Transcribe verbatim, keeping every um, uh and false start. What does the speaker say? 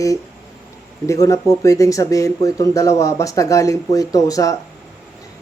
Hindi ko na po pwedeng sabihin po itong dalawa, basta galing po ito sa